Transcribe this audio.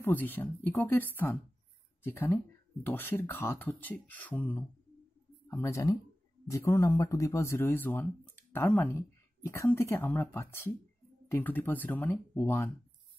Position, এককের স্থান, যেখানে 10-এর ঘাত হচ্ছে 0। আমরা জানি যে কোনো number to the power 0 is 1। তার মানে এখান থেকে আমরা পাচ্ছি 10 to the power 0 মানে 1।